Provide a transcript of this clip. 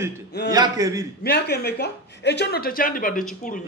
Myaka 2. Myaka emeka? Ekyo nno tekyandibadde kikulu.